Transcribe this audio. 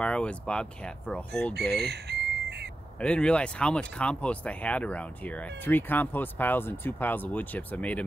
Borrow his Bobcat for a whole day. I didn't realize how much compost I had around here. I had 3 compost piles and 2 piles of wood chips. I made them.